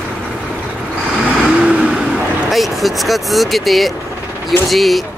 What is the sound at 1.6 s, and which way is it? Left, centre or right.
Vehicle, centre.